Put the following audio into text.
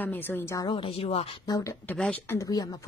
မယ်ဆိုရင်ကြတော့တရှိတို့ကနောက်တပတ် N3 ကမ